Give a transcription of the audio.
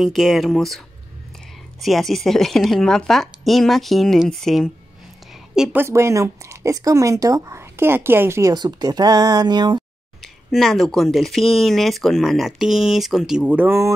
Qué hermoso. Si así se ve en el mapa, imagínense. Y pues bueno, les comento que aquí hay ríos subterráneos, nado con delfines, con manatís, con tiburones.